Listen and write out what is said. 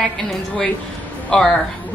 And enjoy our